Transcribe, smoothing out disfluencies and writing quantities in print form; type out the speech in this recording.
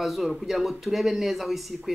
Mazuru kugira ngo turebe neza aho isi iri.